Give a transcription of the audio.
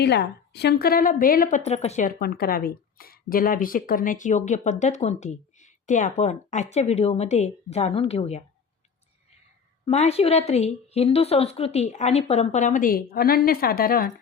शंकराला बेलपत्र कसे अर्पण करावे, जलाभिषेक करण्याची योग्य पद्धत कोणती, ते आपण आजच्या व्हिडिओमध्ये जाणून घेऊया. महाशिवरात्री हिंदू संस्कृती आणि परंपरामध्ये अनन्यसाधारण.